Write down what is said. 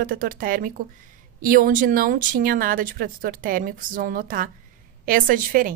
Protetor térmico e onde não tinha nada de protetor térmico, vocês vão notar essa diferença.